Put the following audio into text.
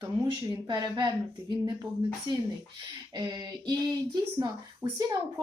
Тому що він перевернутий, він неповноцінний. І дійсно, усі науковці.